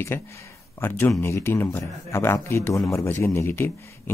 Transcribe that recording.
ठीक है। और जो नेगेटिव नंबर है, अब आपके दो नंबर बच गए नेगेटिव।